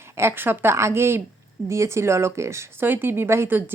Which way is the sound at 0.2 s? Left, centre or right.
Right.